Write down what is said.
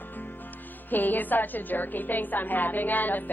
He is such a jerk, he thinks I'm having an affair.